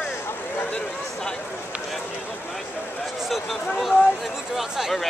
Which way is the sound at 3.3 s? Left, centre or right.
Centre.